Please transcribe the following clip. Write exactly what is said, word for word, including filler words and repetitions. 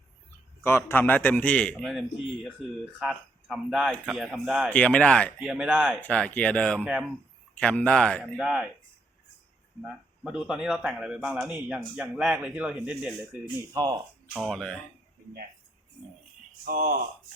ก็ทำได้เต็มที่ ทำได้เต็มที่ก็คือคลัตช์ทำได้เกียร์ทำได้ เกียร์ไม่ได้ เกียร์ไม่ได้ ใช่เกียร์เดิม แคม แคมได้ แคมได้นะมาดูตอนนี้เราแต่งอะไรไปบ้างแล้วนี่อย่างอย่างแรกเลยที่เราเห็นเด่นๆเลยคือนี่ท่อ ท่อเลย เป็นไงท่อ